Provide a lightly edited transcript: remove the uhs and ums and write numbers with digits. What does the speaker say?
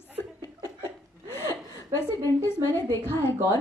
वैसे डेंटिस्ट मैंने देखा है, गौर।